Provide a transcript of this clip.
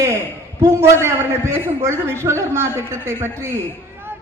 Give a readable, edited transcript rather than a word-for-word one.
பூங்கோதை அவர்கள் பேசும் பொழுது விஸ்வகர்மா திட்டத்தை பற்றி.